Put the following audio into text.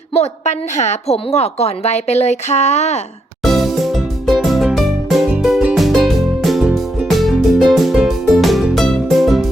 หมดปัญหาผมหงอกก่อนวัยไปเลยค่ะ